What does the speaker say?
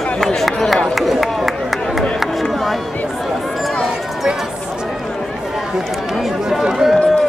She could have a kid. She might.